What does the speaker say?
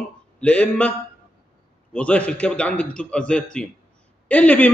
لا اما وظائف الكبد عندك بتبقى زي الطين. إيه اللي؟